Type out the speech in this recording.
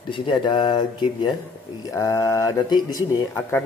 Di sini ada gamenya. Nanti di sini akan